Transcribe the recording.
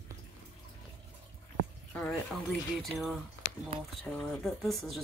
Alright, I'll leave you two both to it. This is just.